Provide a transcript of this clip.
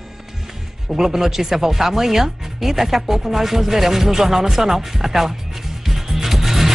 O Globo Notícia volta amanhã e daqui a pouco nós nos veremos no Jornal Nacional. Até lá.